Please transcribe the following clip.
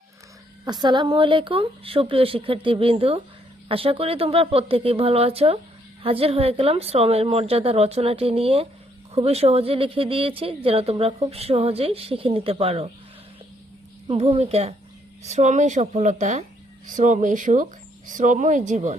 আসসালামু আলাইকুম সুপ্রিয় শিক্ষার্থীবৃন্দু, আশা করি তোমরা প্রত্যেকেই ভালো আছো। হাজির হয়ে গেলাম শ্রমের মর্যাদা রচনাটি নিয়ে। খুবই সহজে লিখে দিয়েছি যেন তোমরা খুব সহজেই শিখে নিতে পারো। ভূমিকা: শ্রমই সফলতা, শ্রমই সুখ, শ্রমই জীবন।